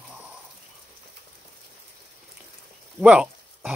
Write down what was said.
Well,